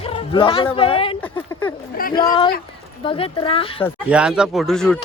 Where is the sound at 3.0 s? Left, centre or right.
Centre.